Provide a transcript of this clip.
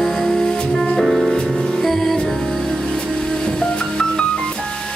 And I.